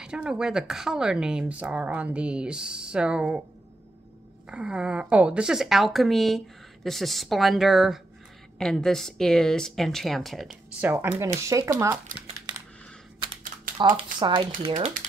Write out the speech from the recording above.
I don't know where the color names are on these. So, oh, this is Alchemy, this is Splendor, and this is Enchanted. So I'm going to shake them up offside here.